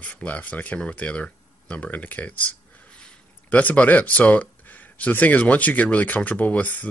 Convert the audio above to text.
left, and I can't remember what the other number indicates. But that's about it. So the thing is, once you get really comfortable with